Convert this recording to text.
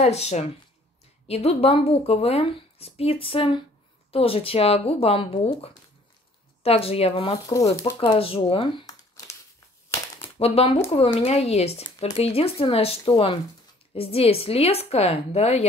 Дальше идут бамбуковые спицы. Тоже чагу, бамбук. Также я вам открою, покажу. Вот бамбуковые у меня есть. Только единственное, что здесь леска, да, я